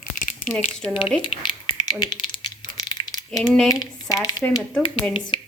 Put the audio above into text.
Next ನೋಡಿ, ಒಂದು ಎಣ್ಣೆ, ಸಾಸಿವೆ ಮತ್ತು ಮೆಣಸು.